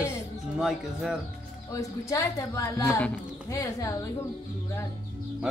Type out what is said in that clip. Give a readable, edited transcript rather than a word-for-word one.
No hay que ser. O escuchaste palabras mujeres, o sea, lo dijo en plural.